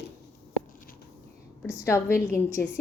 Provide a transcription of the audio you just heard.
ఇప్పుడు స్టవ్ వెలిగించేసి.